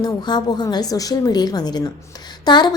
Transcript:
ഊഹാപോഹങ്ങൾ സോഷ്യൽ മീഡിയയിൽ വന്നിരുന്നു.